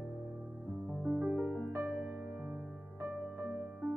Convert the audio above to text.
(no speech)